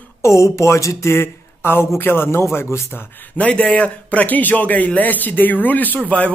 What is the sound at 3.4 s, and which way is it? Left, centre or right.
Speech, left.